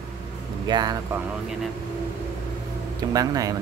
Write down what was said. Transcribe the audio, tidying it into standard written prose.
Mình ra nó còn luôn nha anh em. Trong bán này mình.